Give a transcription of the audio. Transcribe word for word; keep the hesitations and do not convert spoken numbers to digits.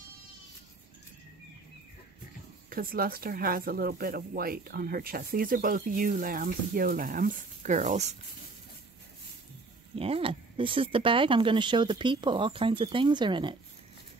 Because Luster has a little bit of white on her chest. These are both ewe lambs, ewe lambs, girls. Yeah, this is the bag I'm gonna show the people. All kinds of things are in it.